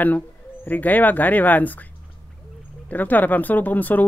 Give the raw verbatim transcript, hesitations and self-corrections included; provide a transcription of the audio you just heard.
Regai vagare vanzwe. Ndada kutaura pamusoro pomusoro.